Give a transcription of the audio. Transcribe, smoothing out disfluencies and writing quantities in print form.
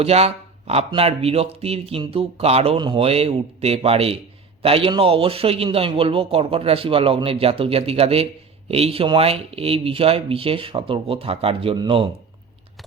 বোঝা আপনার বিরক্তির কিন্তু কারণ হয়ে উঠতে পারে। তাই জন্য অবশ্যই কিন্তু আমি বলবো কর্কট রাশি বা লগ্নের জাতক জাতিকাদের এই সময় এই বিষয়ে বিশেষ সতর্ক থাকার জন্য।